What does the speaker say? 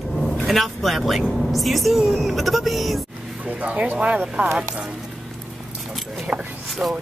Enough blabbling. See you soon with the puppies. Here's one of the pups. They're so